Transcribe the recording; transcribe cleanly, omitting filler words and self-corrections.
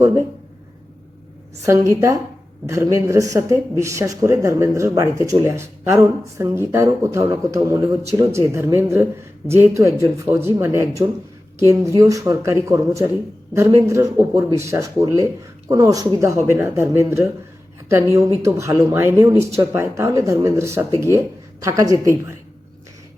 করবে। সঙ্গীতা ধর্মেন্দ্রের সাথে বিশ্বাস করে ধর্মেন্দ্রের বাড়িতে চলে আসে, কারণ সঙ্গীতারও কোথাও না কোথাও মনে হচ্ছিল যে ধর্মেন্দ্র যেহেতু একজন ফৌজি, মানে একজন কেন্দ্রীয় সরকারি কর্মচারী, ধর্মেন্দ্রের ওপর বিশ্বাস করলে কোনো অসুবিধা হবে না, ধর্মেন্দ্র একটা নিয়মিত ভালো মাইনেও নিশ্চয় পায়, তাহলে ধর্মেন্দ্রের সাথে গিয়ে থাকা যেতেই পারে।